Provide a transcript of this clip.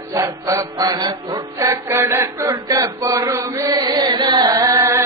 சர்ப்ப பண தொட்ட கடற்கொட்ட பொறுமேல.